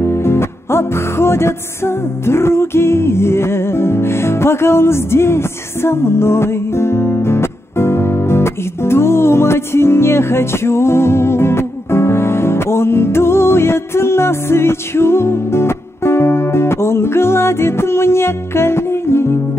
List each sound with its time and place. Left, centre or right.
0.0 s music: left